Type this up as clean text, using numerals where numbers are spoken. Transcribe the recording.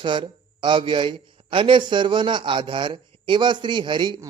અવ્યય અને સર્વના આધાર એવા શ્રી હરિ.